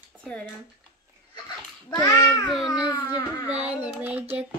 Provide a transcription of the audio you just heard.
Açıyorum. Gördüğünüz gibi böyle bir.